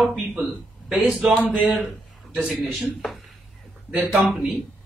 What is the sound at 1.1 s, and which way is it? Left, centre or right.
A man's voice, centre.